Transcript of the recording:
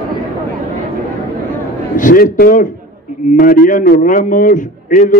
Sextos, Mariano Ramos, Edu.